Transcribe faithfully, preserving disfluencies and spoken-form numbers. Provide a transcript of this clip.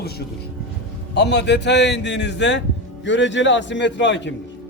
Oluşudur. Ama detaya indiğinizde göreceli asimetri hakimdir.